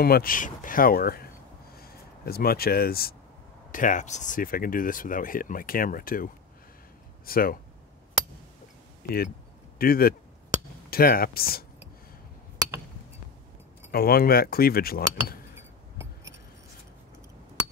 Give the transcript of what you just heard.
Much power as much as taps. Let's see if I can do this without hitting my camera too. So you do the taps along that cleavage line.